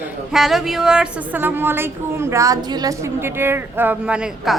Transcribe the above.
Hello viewers, আসসালামু আলাইকুম। রাজ jewellers লিমিটেডের মানে।